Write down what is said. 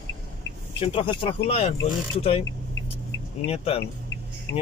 Się trochę strachu najak, bo nikt tutaj nie ten.